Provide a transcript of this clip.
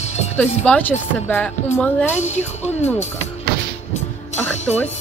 Хтось бачив себе у маленьких онуках, а хтось.